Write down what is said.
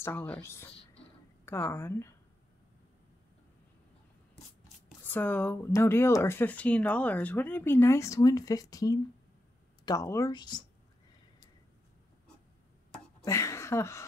Gone. So, no deal or $15. Wouldn't it be nice to win $15?